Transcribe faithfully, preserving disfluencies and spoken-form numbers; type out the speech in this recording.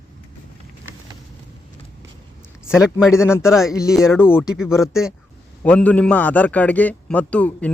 Select ಮಾಡಿದ ನಂತರ ಇಲ್ಲಿ ಎರಡು O T P ಬರುತ್ತೆ. ಒಂದು ನಿಮ್ಮ ಆಧಾರ್ ಕಾರ್ಡ್ಗೆ ಮತ್ತು.